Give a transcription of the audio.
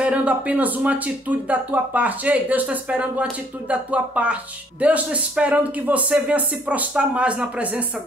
Esperando apenas uma atitude da tua parte. Ei, Deus está esperando uma atitude da tua parte. Deus está esperando que você venha se prostrar mais na presença.